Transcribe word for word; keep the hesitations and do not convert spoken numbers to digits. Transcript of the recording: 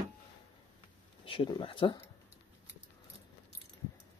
It shouldn't matter.